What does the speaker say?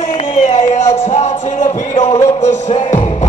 Yeah, time to the beat don't look the same.